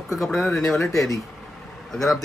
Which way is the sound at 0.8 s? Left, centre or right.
Left.